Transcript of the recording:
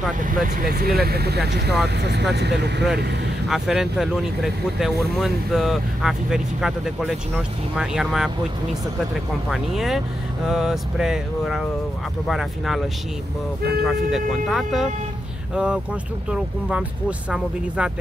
Toate plățile. Zilele trecute aceștia au adus o situație de lucrări aferentă lunii trecute, urmând a fi verificată de colegii noștri, iar mai apoi trimisă către companie spre aprobarea finală și pentru a fi decontată. Constructorul, cum v-am spus, s-a mobilizat.